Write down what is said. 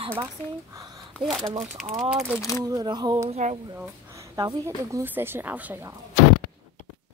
Have I seen? They got the most all the glue in the whole entire world. Now, if we hit the glue section, I'll show y'all.